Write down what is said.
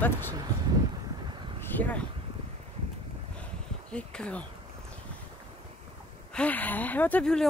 Wat gezellig. Ja. Ik wel. Wat hebben jullie